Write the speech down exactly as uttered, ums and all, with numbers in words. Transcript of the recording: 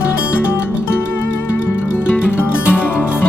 (no speech)